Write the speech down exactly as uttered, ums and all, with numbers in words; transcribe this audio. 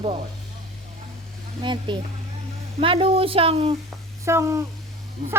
บอก แม่นติ มาดูช่องช่อง